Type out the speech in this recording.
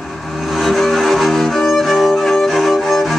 (no speech)